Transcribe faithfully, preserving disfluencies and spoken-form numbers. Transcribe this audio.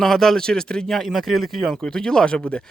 Нагадали через три дня і накрили клійонкою. Тоді лажа буде.